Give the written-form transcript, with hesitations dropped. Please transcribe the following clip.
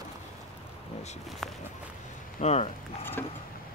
That should be fine. All right.